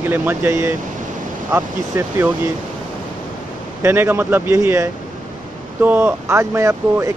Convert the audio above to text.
के लिए मत जाइए, आपकी सेफ्टी होगी। कहने का मतलब यही है। तो आज मैं आपको एक